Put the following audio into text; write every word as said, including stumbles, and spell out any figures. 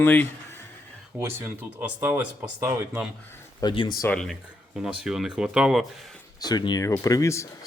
Ось він тут, осталось поставити нам один сальник. У нас його не хватало. Сьогодні я його привіз.